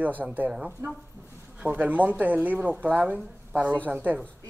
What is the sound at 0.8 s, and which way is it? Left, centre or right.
Speech, right.